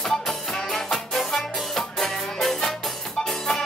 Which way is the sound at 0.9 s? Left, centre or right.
Centre.